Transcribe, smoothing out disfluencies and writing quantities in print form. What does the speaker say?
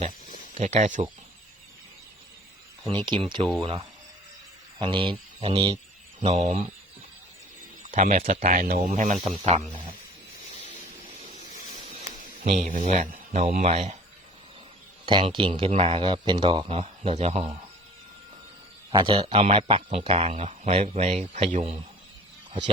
ใกล้ๆสุก อันนี้กิมจูเนาะ อันนี้โน้ม ทำแบบสไตล์โน้มให้มันต่ำๆนะครับ นี่เพื่อนๆโน้มไว้ แทงกิ่งขึ้นมาก็เป็นดอกเนาะเดี๋ยวจะห่อ อาจจะเอาไม้ปักตรงกลางเนาะไว้พยุง เอาเชือก